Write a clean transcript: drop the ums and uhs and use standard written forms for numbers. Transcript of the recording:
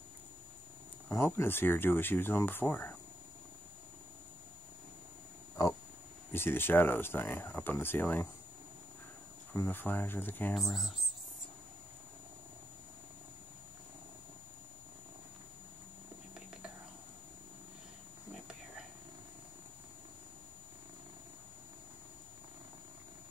I'm hoping to see her do what she was doing before. Oh, you see the shadows, don't you? Up on the ceiling. From the flash of the camera. My baby girl. My bear.